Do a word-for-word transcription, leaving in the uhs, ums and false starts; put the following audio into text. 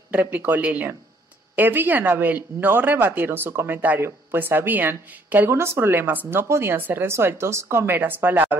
Replicó Lilian. Evie y Annabel no rebatieron su comentario, pues sabían que algunos problemas no podían ser resueltos con meras palabras.